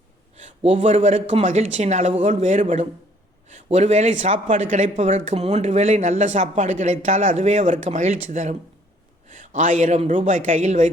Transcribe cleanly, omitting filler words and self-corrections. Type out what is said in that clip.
ஒவ்வொருவருக்கும் மகிழ்ச்சியின் அளவுகோல் வேறுபடும். ஒருவேளை சாப்பாடு கிடைப்பவருக்கு 3 வேளை நல்ல சாப்பாடு கிடைத்தால் அதுவே அவருக்கு மகிழ்ச்சி தரும். 1000 ரூபாய் கையில்.